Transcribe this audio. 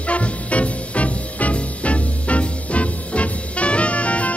(no speech)